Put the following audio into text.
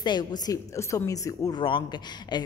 Say ukuthi uSomizi u-wrong.